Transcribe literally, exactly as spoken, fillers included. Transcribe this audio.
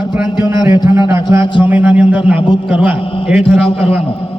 પ્રાંતિયોના રહેઠાણના દાખલા છ મહિનાની અંદર નાબૂદ કરવા એ ઠરાવ કરવાનો.